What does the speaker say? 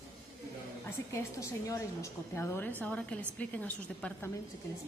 Así que estos señores, los coteadores, ahora que le expliquen a sus departamentos y que les